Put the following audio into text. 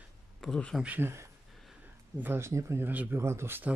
Poruszam się uważnie, ponieważ była dostawa.